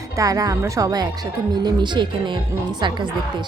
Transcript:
তারা আমরা সবাই একসাথে মিলেমিশে এখানে সার্কাস দেখতে।